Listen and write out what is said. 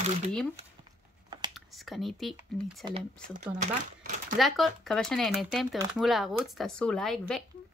דובים. אז קניתי, אני אצלם סרטון הבא. זה הכל, מקווה שנהנתם, תרשמו לערוץ, תעשו לייק.